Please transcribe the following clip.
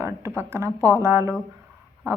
అటు పక్కన పొలాలు.